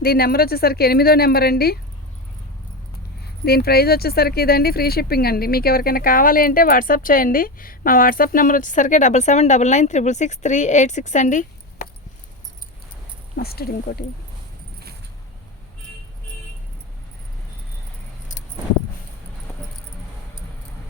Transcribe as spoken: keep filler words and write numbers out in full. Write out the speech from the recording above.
దీని నెంబర్ వచ్చేసరికి ఎనిమిదో నెంబర్ అండి. దీని ప్రైస్ వచ్చేసరికి ఇదండి, ఫ్రీ షిప్పింగ్ అండి. మీకు ఎవరికైనా కావాలి అంటే వాట్సాప్ చేయండి. మా వాట్సాప్ నెంబర్ వచ్చేసరికి double seven double nine triple six three eight six అండి. మస్టర్డ్ ఇంకోటి.